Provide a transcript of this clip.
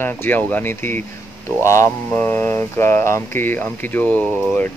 सब्जियाँ उगानी थी तो आम की जो।